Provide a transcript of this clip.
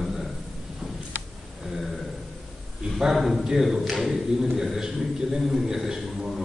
Υπάρχουν και εδώ πόροι, είναι διαθέσιμοι και δεν είναι διαθέσιμοι μόνο.